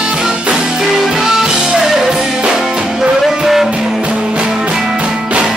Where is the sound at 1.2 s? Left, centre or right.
Centre.